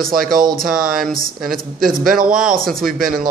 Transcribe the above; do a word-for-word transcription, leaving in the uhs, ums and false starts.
Just like old times, and it's it's been a while since we've been in